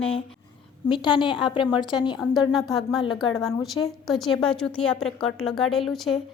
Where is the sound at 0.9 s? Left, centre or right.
Centre.